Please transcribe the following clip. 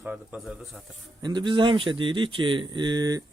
Çıxardıb bazarda satırıq. İndi biz həmişə deyirik ki,